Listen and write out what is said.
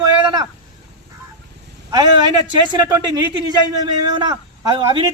ఏదైనా ఆయన చేసినటువంటి నీతి నిజాయితీ ఏమైనా అవినీతి.